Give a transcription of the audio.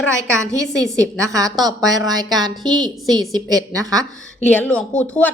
รายการที่ 40 นะคะ ต่อไปรายการที่ 41 นะคะ เหรียญหลวงปู่ทวด